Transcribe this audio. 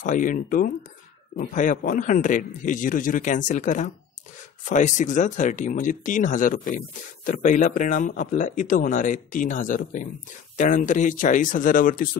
5 into 5 upon 100. हे 0 0 cancel करा. 5 6 जा 30, म्हणजे 3000 रुपये. तर पहिला परिणाम आपला इथं होणार आहे 3000 रुपये. त्यानंतर हे 40,000वरती.